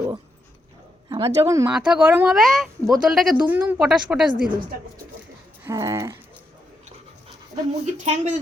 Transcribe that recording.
আমার যখন মাথা গরম হবে বোতলটাকে দুম দুম পটাশ পটাশ দিয়ে দেবো। হ্যাঁ, এটা মুরগির ঠ্যাং বেঁধে।